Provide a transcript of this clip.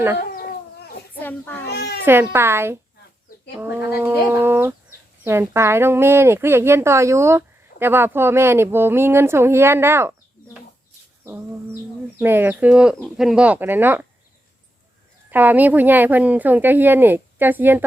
นะ แสนปลาย แสนปลาย โอ้แสนปลายน้องเมย์นี่คืออยากเรียนต่ออยู่แต่ว่าพ่อแม่นี่บ่มีเงินส่งเรียนแล้ว อ๋อ แม่ก็คือเพิ่นบอกกันเนาะ ถ้าว่ามีผู้ใหญ่เพิ่นส่งเจ้าเฮียนนี่เจ้าสิเฮียน